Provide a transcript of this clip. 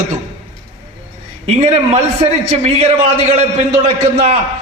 ഇങ്ങനെ മത്സരിച്ച് ഭീകരവാദികളെ പിന്തുണയ്ക്കുന്ന